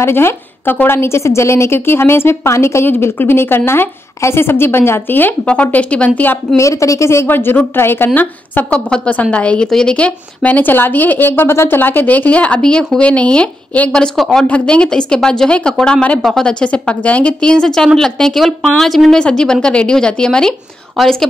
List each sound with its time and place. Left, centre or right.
0.0 s a woman's voice: left
6.5 s a woman's voice: left; by 21.3 s centre